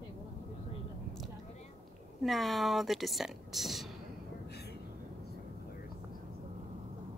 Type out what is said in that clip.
Now the descent.